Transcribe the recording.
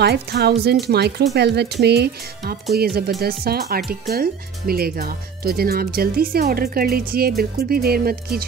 5000 micro velvet में आपको ये ज़बरदस्त सा आर्टिकल मिलेगा। तो जनाब जल्दी से ऑर्डर कर लीजिए, बिल्कुल भी देर मत कीजिए।